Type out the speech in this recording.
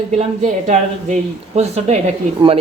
দিলাম যে এটার যেই প্রসেসরটা এটা কি মানে।